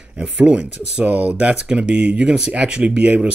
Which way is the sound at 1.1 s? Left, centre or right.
Right.